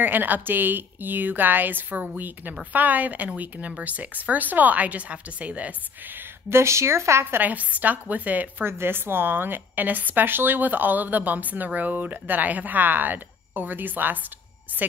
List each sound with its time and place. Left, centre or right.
0.0 s a woman's voice: right
6.5 s speech: right
7.4 s a woman's voice: right
8.6 s a woman's voice: right